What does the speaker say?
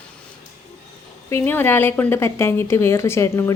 പിന്നെ ഒരാളെ കൊണ്ട് പറ്റാഞ്ഞിട്ട് വേറൊരു ചേട്ടനും കൂടി.